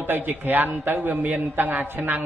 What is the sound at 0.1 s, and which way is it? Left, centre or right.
A man's voice, right.